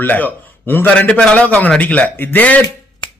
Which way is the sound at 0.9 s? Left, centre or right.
Left.